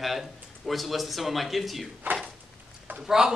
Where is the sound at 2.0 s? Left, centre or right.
Right.